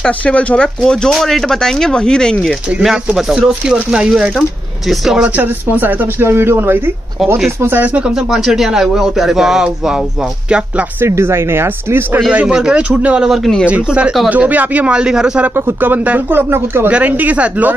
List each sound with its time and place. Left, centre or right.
0.2 s speech: centre
3.2 s speech: centre
5.3 s speech: right
8.1 s a man's voice: centre
11.0 s speech: right
12.3 s speech: centre
13.3 s a man's voice: centre
13.7 s speech: centre
15.5 s speech: right
16.9 s speech: centre